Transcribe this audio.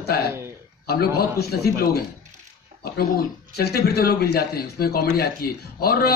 है। हम लोग बहुत खुश नसीब लोग हैं, अपने को चलते फिरते लोग मिल जाते हैं, उसमें कॉमेडी आती है और।